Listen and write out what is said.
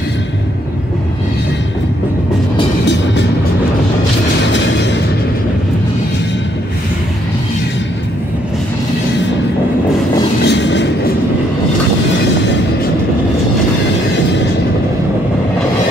(no speech)